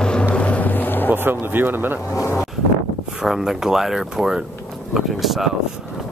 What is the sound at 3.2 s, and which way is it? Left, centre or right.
Speech, centre.